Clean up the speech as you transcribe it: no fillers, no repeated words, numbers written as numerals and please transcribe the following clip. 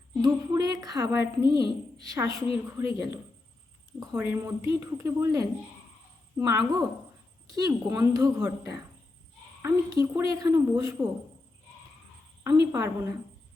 দুপুরে খাবার নিয়ে শাশুড়ির ঘরে গেল। ঘরের মধ্যেই ঢুকে বললেন, মা গো, কি গন্ধ ঘরটা, আমি কি করে এখানে বসবো? আমি পারবো না।